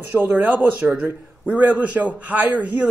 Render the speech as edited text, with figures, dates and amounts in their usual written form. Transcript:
Shoulder and elbow surgery, we were able to show higher healing.